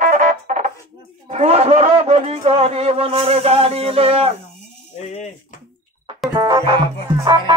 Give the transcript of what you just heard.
ସ୍ୱର ବୋଲି କରି ମନରେ ଜାଣିଲେ।